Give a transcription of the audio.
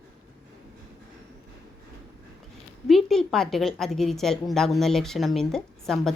വീട്ടിൽ പാറ്റകൾ അധികരിച്ചാൽ ഉണ്ടാകുന്ന ലക്ഷണം എന്ത്? സമ്പത്ത്.